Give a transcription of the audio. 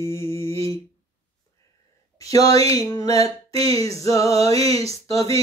Ποιο είναι της ζωής το